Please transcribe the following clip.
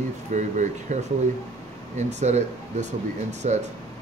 Very, very carefully inset it. This will be inset.